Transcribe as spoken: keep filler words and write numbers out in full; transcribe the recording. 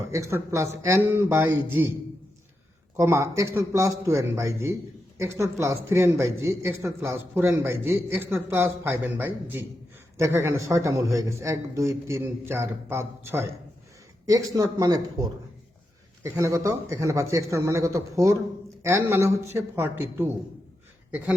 X naught plus n by g comma X naught plus two n by g X naught plus three n by g X naught plus four n by g X naught plus five n by g। দেখো, এখানে ছয়টা মূল হয়ে গেছে, এক, দুই, তিন, চার, পাঁচ, ছয়। এক্স not মানে ফোর। এখানে কত? এখানে পাচ্ছি এক্স not মানে কত? ফোর। এন মানে হচ্ছে ফর্টি টু। এখানে।